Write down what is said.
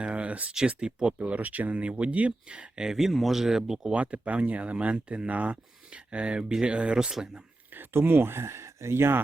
Чистий попіл, розчинений в воді, він може блокувати певні елементи на рослинам. Тому я